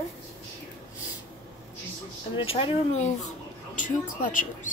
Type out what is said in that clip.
I'm going to try to remove two clutches.